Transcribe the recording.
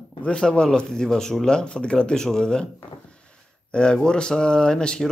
Δεν θα βάλω αυτή τη βασούλα, θα την κρατήσω βέβαια. Αγόρασα ένα ισχυρό.